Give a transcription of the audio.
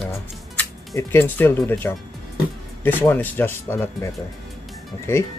It can still do the job. This one is just a lot better. Okay.